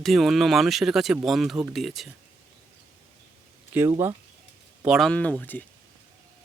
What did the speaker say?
অন্য মানুষের কাছে বন্ধক দিয়েছে, কেউ বা পরান্নভোজী।